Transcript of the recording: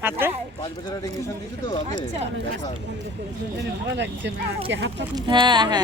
হাতে। 5 বছর একটা ইঞ্জেকশন দিয়েছে তো হাতে। ভালো লাগছে না। হ্যাঁ হ্যাঁ।